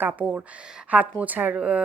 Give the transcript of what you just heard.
কাপড়, হাত মোছার।